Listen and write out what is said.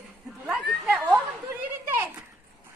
Dur lan gitme oğlum, dur yerinde.